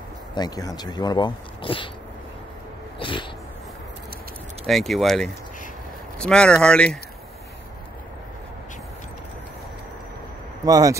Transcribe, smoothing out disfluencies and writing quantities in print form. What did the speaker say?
Thank you, Hunter. You want a ball? Thank you, Wiley. What's the matter, Harley? Come on, Hunter.